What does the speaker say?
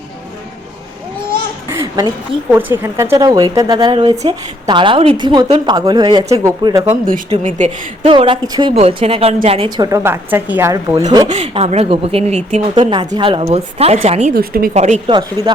মানে কি করছে এখানকার যারা ওয়েটার দাদারা রয়েছে তারাও রীতিমতন পাগল হয়ে যাচ্ছে গোপুর এরকম দুষ্টুমিতে। তো ওরা কিছুই বলছে না, কারণ জানে ছোট বাচ্চা কি আর বলবে। আমরা গোপুকে নিয়ে রীতিমতো নাজেহাল অবস্থা, জানি দুষ্টুমি করে, একটু অসুবিধা।